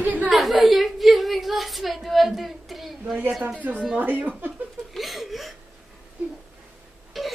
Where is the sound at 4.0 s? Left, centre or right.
Right.